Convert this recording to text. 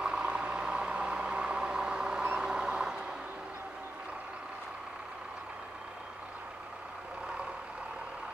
(no speech)